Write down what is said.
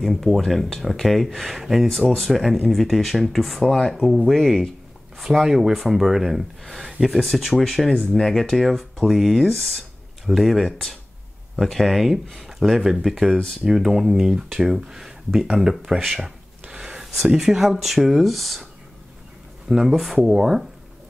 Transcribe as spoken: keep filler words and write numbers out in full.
Important, okay? And it's also an invitation to fly away, fly away from burden. If a situation is negative, please leave it, okay? Leave it, because you don't need to be under pressure. So if you have choose number four,